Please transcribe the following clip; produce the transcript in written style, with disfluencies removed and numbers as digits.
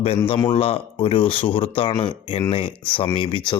ബന്ധമുള്ള ഒരു സുഹൃത്താണ് എന്നെ സമീപിച്ചത്.